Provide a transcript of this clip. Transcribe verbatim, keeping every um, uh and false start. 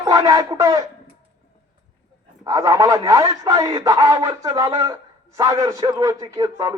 आपला न्याय कुठे? आज आम्हाला न्यायच नाही. दहा वर्ष झालं सागर शेजवळची केस चालू.